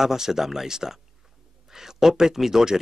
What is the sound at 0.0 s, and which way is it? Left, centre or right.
Speech, centre.